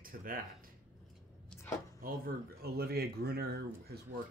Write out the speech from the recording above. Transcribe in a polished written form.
To that. Olivier Gruner has worked